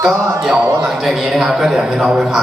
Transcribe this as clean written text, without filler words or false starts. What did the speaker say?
ก็เดี๋ยวหลังจากนี้นะครับ ก็เดี๋ยวให้น้องไปพัก